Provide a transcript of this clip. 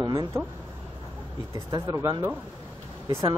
Momento y te estás drogando, esa no.